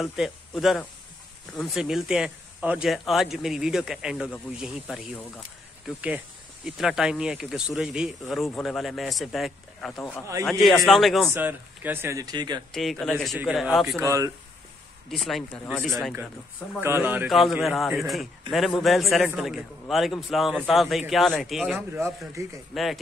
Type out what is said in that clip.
चलते उधर उनसे मिलते हैं और जो है आज जो मेरी वीडियो का एंड होगा वो यहीं पर ही होगा, क्योंकि इतना टाइम नहीं है, क्योंकि सूरज भी गरूब होने वाला है। मैं ऐसे बैक आता हूँ। हाँ जी, अस्सलाम वालेकुम। सर, कैसे हैं जी? ठीक है? ठीक, अल्लाह का शुक्र है। आप सुनाएं। कॉल डिसलाइन कर, हाँ, डिसलाइन कर दो। कॉल आ रही। कॉल वगैरह आ रही थी, मैंने मोबाइल साइलेंट पे लगे। वालेकुम सलाम अल्ताफ भाई, क्या हाल है? ठीक है? अल्हम्दुलिल्लाह, आप ठीक है? मैं।